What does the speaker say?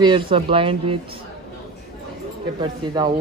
Veres a Blend It, que é parecida à.